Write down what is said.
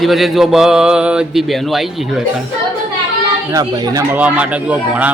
દિવસે જો બધી બહેનો આવી ગઈ હોય, પણ એના ભાઈને મળવા માટે જો ભોણા.